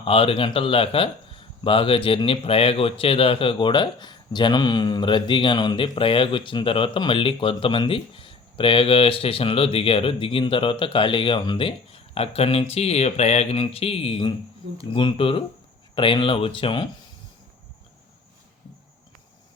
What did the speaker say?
6 గంటల దాకా బాగా జర్నీ. ప్రయాగ వచ్చేదాకా కూడా జనం రద్దీగానే ఉంది. ప్రయాగ వచ్చిన తర్వాత మళ్ళీ కొంతమంది ప్రయాగ స్టేషన్లో దిగారు. దిగిన తర్వాత ఖాళీగా ఉంది. అక్కడి నుంచి ప్రయాగ నుంచి గుంటూరు ట్రైన్లో వచ్చాము.